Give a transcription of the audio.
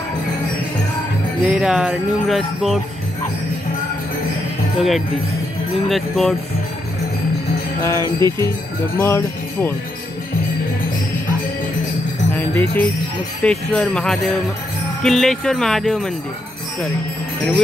There are numerous boats. Look at this, numerous boats. And this is the mud fort. And this is Mukteshwar Mahadev, Killeshwar Mahadev Mandir. Sorry. And we